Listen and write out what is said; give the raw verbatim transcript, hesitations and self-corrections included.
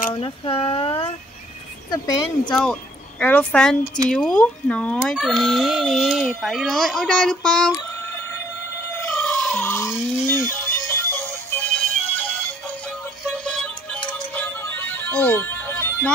เรานะคะ จะเป็นเจ้า Elephant จิ๋วน้อยตัวนี้นี่ไปเลยเอาได้หรือเปล่า นี่ โอ้